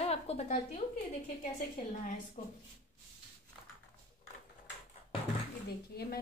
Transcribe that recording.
आपको बताती हूँ कि देखिए कैसे खेलना है इसको। ये देखिए, मैं